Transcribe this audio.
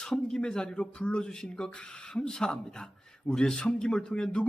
섬김의 자리로 불러주신 거 감사합니다. 우리의 섬김을 통해 누구